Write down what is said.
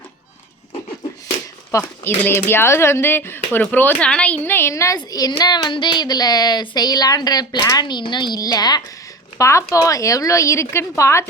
இதில் எப்படியாவது வந்து ஒரு ப்ரோஜனம். ஆனால் இன்னும் என்ன என்ன வந்து இதில் செய்யலான்ற பிளான் இன்னும் இல்லை. பார்ப்போம் எவ்வளோ இருக்குன்னு பார்த்து.